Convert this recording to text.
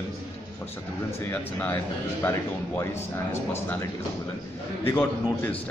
For Shatrughan Sinha with his baritone voice and his personality as a villain, they got noticed.